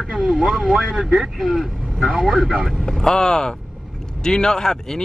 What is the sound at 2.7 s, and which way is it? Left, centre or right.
Speech, centre.